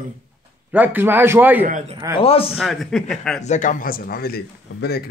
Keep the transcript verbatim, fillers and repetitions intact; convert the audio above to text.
ركز معايا شوية. حاضر حاضر. خلاص. حاضر. ازيك يا عم حسن، عامل إيه؟ ربنا يكرمك.